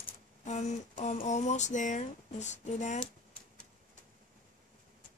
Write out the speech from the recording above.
I'm almost there. Let's do that.